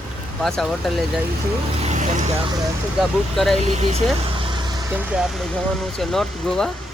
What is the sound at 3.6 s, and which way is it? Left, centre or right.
Speech, right.